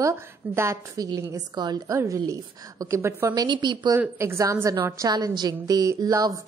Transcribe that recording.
That feeling is called a relief. Okay, but for many people, exams are not challenging. They love